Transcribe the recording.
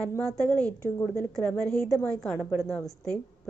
തന്മാത്രകൾ ഏറ്റവും കൂടുതൽ ക്രമരഹിതമായി കാണപ്പെടുന്ന അവസ്ഥയും.